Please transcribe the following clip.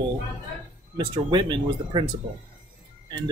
Mr. Whitman was the principal. And